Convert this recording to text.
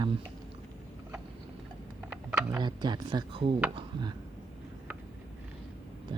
ม เวลาจัดสักครู่